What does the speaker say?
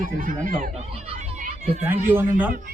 చేసేదానికి అవకాశం. So thank you one and all.